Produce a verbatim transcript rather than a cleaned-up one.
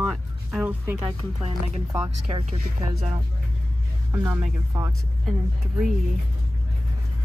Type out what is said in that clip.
I don't think I can play a Megan Fox character because I don't, I'm not Megan Fox. And then three,